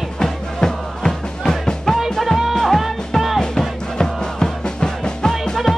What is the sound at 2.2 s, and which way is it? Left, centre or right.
Music, centre.